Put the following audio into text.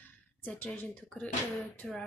That region to.